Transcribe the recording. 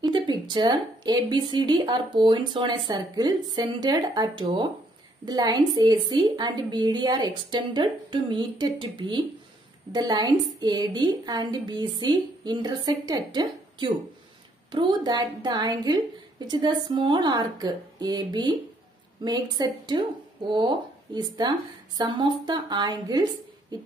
In the picture, ABCD are points on a circle centered at O. The lines AC and BD are extended to meet at P. The lines AD and BC intersect at Q. Prove that the angle which the small arc AB makes at O is the sum of the angles it